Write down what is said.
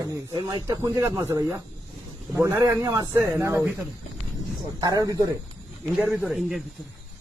এই মাইকটা কোন জায়গাত মারছে ভাইয়া? বর্ডারে আনিয়া মারছে না ভিতরে? তারের ভিতরে, ইন্ডিয়ার ভিতরে? ইন্ডিয়ার ভিতরে।